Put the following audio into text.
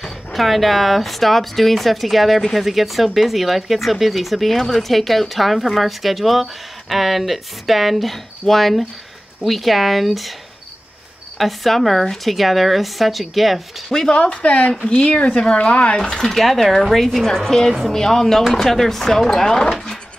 Kind of stops doing stuff together because it gets so busy. Life gets so busy. So being able to take out time from our schedule and spend one weekend a summer together is such a gift. We've all spent years of our lives together raising our kids, and we all know each other so well.